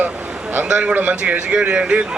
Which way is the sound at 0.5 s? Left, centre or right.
Right.